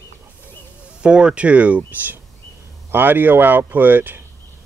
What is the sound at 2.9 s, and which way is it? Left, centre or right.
Speech, right.